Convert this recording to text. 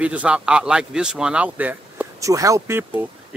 Videos like this one out there to help people.